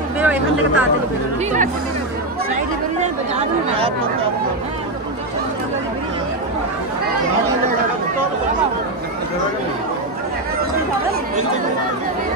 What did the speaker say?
বেরো এখান থেকে, তাড়াতাড়ি বেরো। ঠিক আছে। সাইডে বেরিয়ে যাবে।